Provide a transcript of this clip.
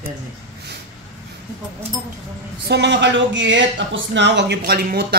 So mga kalugit, tapos na, huwag niyo po kalimutan.